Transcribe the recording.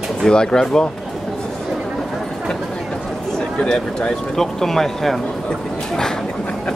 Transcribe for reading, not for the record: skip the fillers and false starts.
Do you like Red Bull? Is that good advertisement? Talk to my hand.